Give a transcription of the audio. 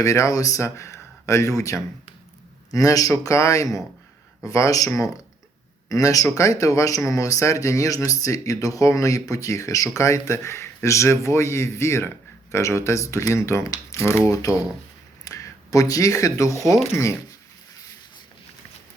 Довірялося людям. Не шукайте у вашому милосерді ніжності і духовної потіхи, шукайте живої віри, каже отець Доліндо Руотоло. Потіхи духовні.